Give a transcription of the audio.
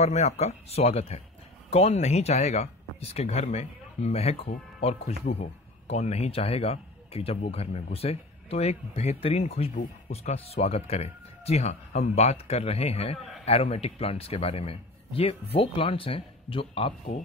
में आपका स्वागत है। कौन नहीं चाहेगा जिसके घर में महक हो और खुशबू हो? कौन नहीं चाहेगा कि जब वो घर में घुसे तो एक बेहतरीन खुशबू उसका स्वागत करे। जी हाँ, हम बात कर रहे हैं एरोमेटिक प्लांट्स के बारे में। ये वो प्लांट्स हैं जो आपको